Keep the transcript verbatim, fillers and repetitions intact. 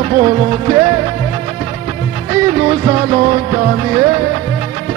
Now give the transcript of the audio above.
Volonté et nous allons gagner.